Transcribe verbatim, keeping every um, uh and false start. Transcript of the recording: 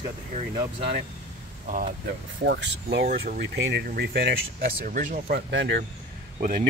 Got the hairy nubs on it. Uh, the forks, lowers were repainted and refinished. That's the original front fender with a new